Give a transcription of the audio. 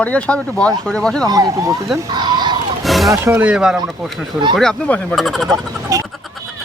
Bodyguard সাহেব একটু বয়স সরে বসেন, আমাকে একটু বসে দেন। আসলে এবার আমরা প্রশ্ন শুরু করি। আপনি বসেন বডিগার্ড সাহেব, বসেন।